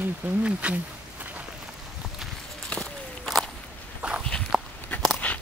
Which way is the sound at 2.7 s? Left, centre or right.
Centre.